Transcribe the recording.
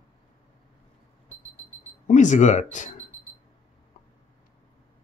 お水 good.